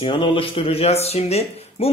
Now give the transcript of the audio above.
Oluşturacağız şimdi. Bu